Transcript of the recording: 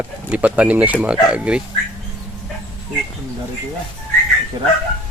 Lipat tanim na siya, mga ka-agri.